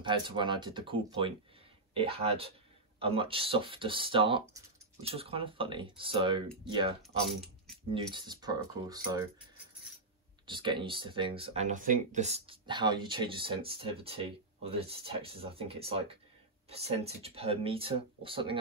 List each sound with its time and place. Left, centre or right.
0.0 s speech: centre
7.0 s speech: centre
7.9 s speech: centre
10.4 s speech: centre